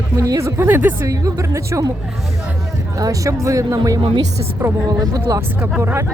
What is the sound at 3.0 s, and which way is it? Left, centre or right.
Speech, right.